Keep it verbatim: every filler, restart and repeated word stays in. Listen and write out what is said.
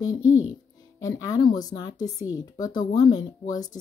Eve. And Adam was not deceived, but the woman was deceived.